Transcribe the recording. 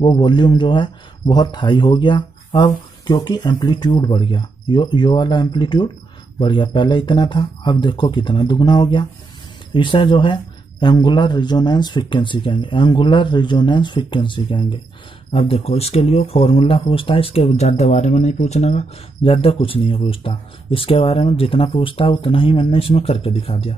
वो वॉल्यूम जो है बहुत हाई हो गया। अब क्योंकि एम्पलीट्यूड बढ़ गया, यो वाला एम्पलीट्यूड बढ़ गया, पहले इतना था, अब देखो कितना दुगना हो गया। इसे जो है angular resonance frequency कहेंगे, angular resonance frequency कहेंगे। अब देखो इसके लिए फॉर्मूला पूछता है, इसके ज़्यादा बारे में नहीं पूछना, ज़्यादा कुछ नहीं पूछता, इसके बारे में जितना पूछता है उतना ही मैंने इसमें करके दिखा दिया।